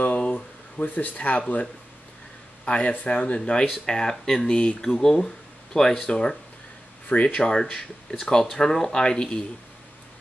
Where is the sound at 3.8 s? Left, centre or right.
Centre.